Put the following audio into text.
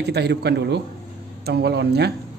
Kita hidupkan dulu tombol on-nya.